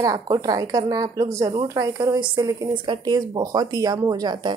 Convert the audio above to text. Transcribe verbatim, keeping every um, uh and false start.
आपको ट्राई करना है आप लोग ज़रूर ट्राई करो इससे, लेकिन इसका टेस्ट बहुत ही यम हो जाता है।